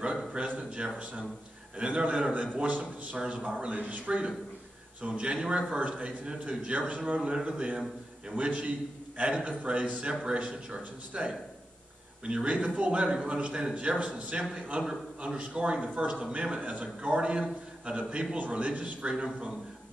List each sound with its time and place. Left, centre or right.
0.5 s a sound: right
1.8 s a man's voice: right
7.2 s a man's voice: right